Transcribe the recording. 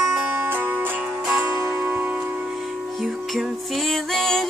You can feel it.